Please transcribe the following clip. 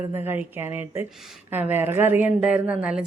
കഴിക്കാനായിട്ട്. വേറെ കറി ഉണ്ടായിരുന്നു, എന്നാലും.